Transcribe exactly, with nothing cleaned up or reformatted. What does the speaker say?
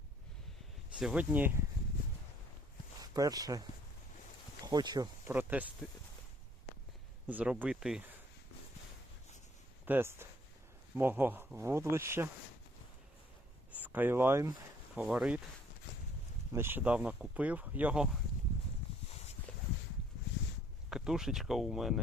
Сьогодні вперше хочу протести... зробити тест мого вудлища Skyline Фаворит. Нещодавно купив його. Катушечка у мене.